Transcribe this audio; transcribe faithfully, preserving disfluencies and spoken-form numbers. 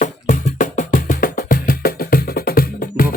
Bo.